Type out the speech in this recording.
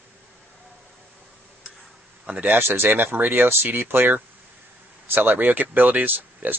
On the dash, there's AM/FM radio, CD player, satellite radio capabilities. It has